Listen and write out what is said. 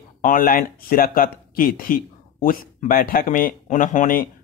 Online शिरकत की थी। उस बैठक में उन्होंने।